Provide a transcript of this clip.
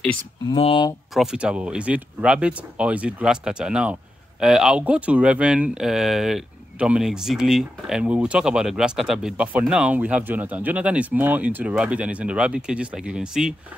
Is more profitable? Is it rabbit or is it grass cutter? Now, I'll go to Reverend Dominic Ziegele and we will talk about the grass cutter bit. But for now, we have Jonathan. Jonathan is more into the rabbit and is in the rabbit cages, like you can see.